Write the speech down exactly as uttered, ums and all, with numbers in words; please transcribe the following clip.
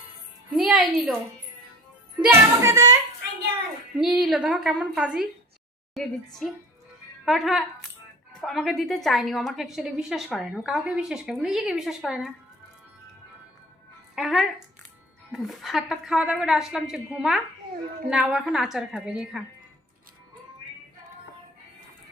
নিয়ে আই নিল, দে আমাকে দে, নিয়ে নিল। দেখো কেমন ফাজি। দিয়ে দিচ্ছি। বাট হ্যাঁ, আমাকে দিতে চায়নি, ও আমাকে অ্যাকচুয়ালি বিশ্বাস করে না, ও কাউকে বিশ্বাস করে না, নিজেকে বিশ্বাস করে না। এখন ভাত টাত খাওয়া দাওয়া করে আসলাম যে ঘুমা না, ও এখন আচার খাবে, রেখা।